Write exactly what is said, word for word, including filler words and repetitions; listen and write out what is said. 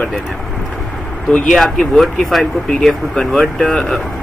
कर देना है। तो ये आपकी वर्ड की फ़ाइल को P D F में कन्वर्ट।